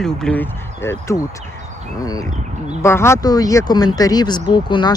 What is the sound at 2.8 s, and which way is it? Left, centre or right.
Speech, centre.